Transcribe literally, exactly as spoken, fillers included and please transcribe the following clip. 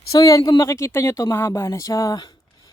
So yan, kung makikita nyo to, mahaba na siya.